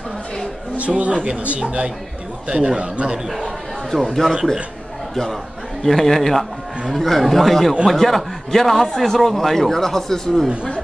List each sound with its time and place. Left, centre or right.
0.7 s speech: right
4.1 s speech: centre
5.8 s a man's voice: centre